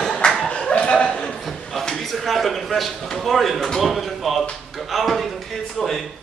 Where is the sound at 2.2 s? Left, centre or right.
Centre.